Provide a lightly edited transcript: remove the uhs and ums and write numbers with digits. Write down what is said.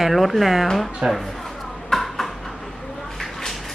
ลดแล้ว ใช่ครับ